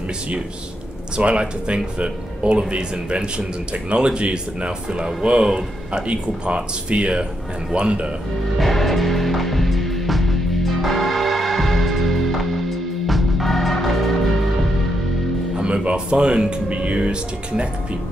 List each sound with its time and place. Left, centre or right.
1.1 s speech: right
8.5 s music: centre
15.5 s speech: right